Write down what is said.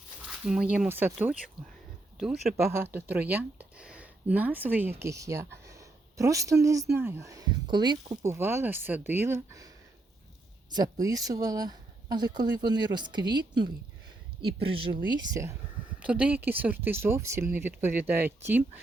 В моєму садочку дуже багато троянд, назви яких я просто не знаю. Коли я купувала, садила, записувала, але коли вони розквітнули і прижилися, то деякі сорти зовсім не відповідають тим,